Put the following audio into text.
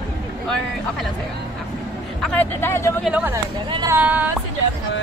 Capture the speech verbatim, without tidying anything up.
Or okay lang sa'yo? Okay. Okay, dahil dyan mag-hello ka na lang din. Hello, si Jeff.